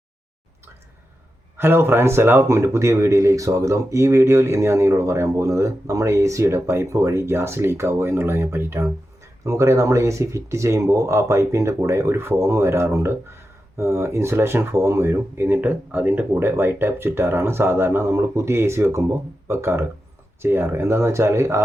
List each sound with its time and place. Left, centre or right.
1.5 s speech: right
9.4 s speech: right